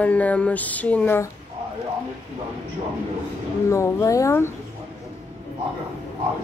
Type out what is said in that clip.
Машина новая.